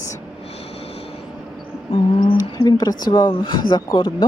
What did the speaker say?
Він працював за кордоном.